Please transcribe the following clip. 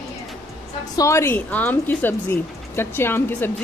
Sorry, आम की सब्जी, कच्चे आम की सब्जी।